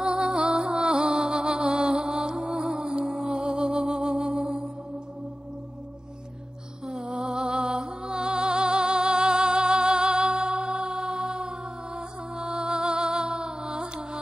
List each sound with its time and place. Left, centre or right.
0.0 s music: right
6.9 s music: right